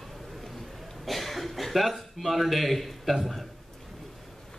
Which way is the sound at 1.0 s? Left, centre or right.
Centre.